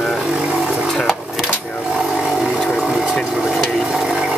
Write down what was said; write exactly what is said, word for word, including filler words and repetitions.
Uh, there's a tab on here if you, have, you need to open the tin with a key.